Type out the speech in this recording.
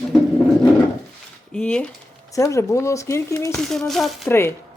І це вже було скільки місяців назад? 3.